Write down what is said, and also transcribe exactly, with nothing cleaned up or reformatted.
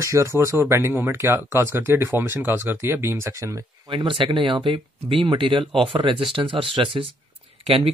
Shear force और bending moment क्या काज करती है, डिफॉर्मेशन काज करती है बीम सेक्शन में। Point number second है यहाँ पे, beam material offer resistance और stresses can be.